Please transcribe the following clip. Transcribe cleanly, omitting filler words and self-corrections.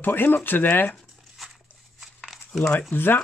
Put him up to there, like that.